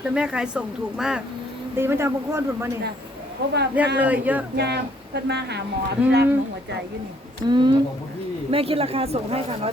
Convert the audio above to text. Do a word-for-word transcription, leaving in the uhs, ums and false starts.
แล้วแม่ขายส่งถูกมาก ตีมาจากบางคนผุนมาเนี่ย เพราะว่า เรียกเลยเยอะ ยามเพิ่นมาหาหมอที่รักของหัวใจอยู่นี่ อืมแม่คิดราคาส่งให้ค่ะ